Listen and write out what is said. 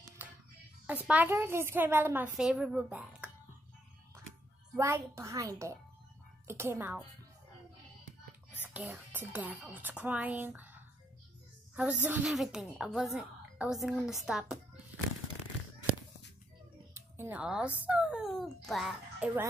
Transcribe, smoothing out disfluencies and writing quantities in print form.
A spider just came out of my favorite book bag. Right behind it. It came out. I was scared to death. I was crying. I was doing everything. I wasn't gonna stop. And also that it ran.